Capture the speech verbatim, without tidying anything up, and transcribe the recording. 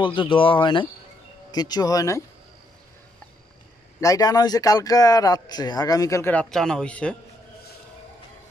বলতে দেওয়া হয় নাই, কিচ্ছু হয় নাই। গাড়িটা আনা হয়েছে কালকে রাত্রে, আগামীকালকে রাত্রে আনা হয়েছে।